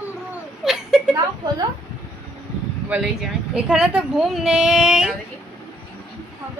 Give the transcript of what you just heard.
নাও খোলো। বলেই যে আমি। এখানে তো ঘুম নেই। দাও দেখি। হবে।